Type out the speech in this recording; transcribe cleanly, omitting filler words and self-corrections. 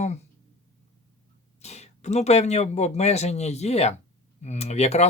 Ну, певні обмеження є. Якраз.